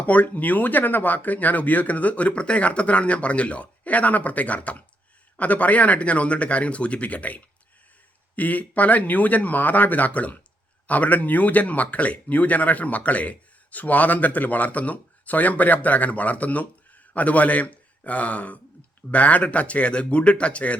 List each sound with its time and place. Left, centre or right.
0.0 s speech: left